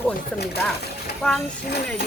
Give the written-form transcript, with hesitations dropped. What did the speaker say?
있습니다. 포항 시민을.